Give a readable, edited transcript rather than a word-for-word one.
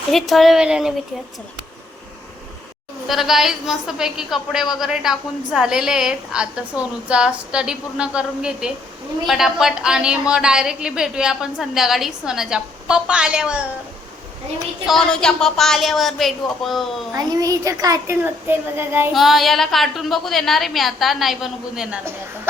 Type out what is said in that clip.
इथे थोड्या वेळाने भेटूयात, चला. तर गाईज, मस्तपैकी कपडे वगैरे टाकून झालेले आहेत. आता सोनूचा स्टडी पूर्ण करून घेते पटापट आणि मग डायरेक्टली भेटूया आपण संध्याकाळी सोनाच्या पप्पा आल्यावर. आणि मी इथे सोनूच्या पप्पा आल्यावर भेटू आपण. आणि मी इथे कार्टून बघते बघा गाईस. हा, याला कार्टून बघू देणार आहे मी आता, नाही बनवू देणार मी आता.